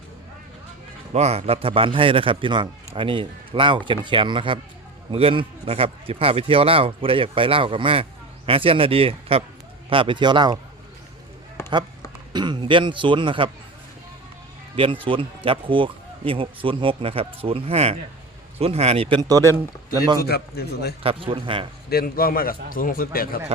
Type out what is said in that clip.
รอรัฐบาลไทยนะครับ พี่น้องอันนี้เล่าวแขนๆนะครับมืออนนะครับสิพาไปเที่ยวเล่าวผู้ใดอยากไปเล่าวก็มาหาเซียนนาดีครับพาไปเที่ยวเล่าวครับ เดือนศูนย์นะครับ เดือนศูนย์จับคู่มี606นะครับ05 05นี่เป็นตัวเด่น เด่นสุดครับเด่นสุดเลย ครับ05 เด่นร่องมากกับ0608ครับ